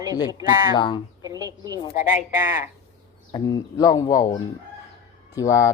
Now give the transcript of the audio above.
เลขติดล่าง เป็นเลขวิ่งก็ได้จ้า อันลองเว้าที่ว่า